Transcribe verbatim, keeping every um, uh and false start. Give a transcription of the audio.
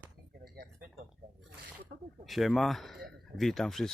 Siema, witam wszystkich.